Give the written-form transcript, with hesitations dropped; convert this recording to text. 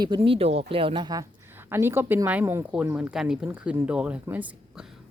เพิ่นมีดอกแล้วนะคะ อันนี้ก็เป็นไม้มงคลเหมือนกันนี่เพิ่นขึ้นดอกแล้วมันสิ